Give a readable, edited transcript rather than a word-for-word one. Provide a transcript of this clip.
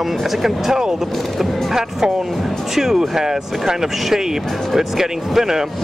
As you can tell, the Padfone 2 has a kind of shape where it's getting thinner.